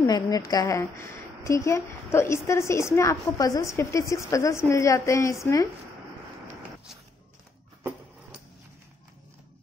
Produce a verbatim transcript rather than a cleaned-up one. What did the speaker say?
Magnet का है, ठीक है। तो इस तरह से इसमें आपको पजल्स छप्पन पजल्स मिल जाते हैं इसमें।